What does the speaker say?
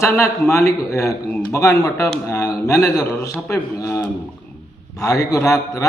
अचानक मालिक बगानबाट म्यानेजरहरू सबै भागेको रात।